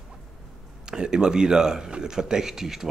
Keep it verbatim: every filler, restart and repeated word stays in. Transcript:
Immer wieder verdächtigt.